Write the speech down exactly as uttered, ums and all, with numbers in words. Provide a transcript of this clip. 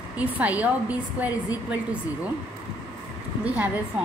If phi of b square is equal to zero, we have a formula.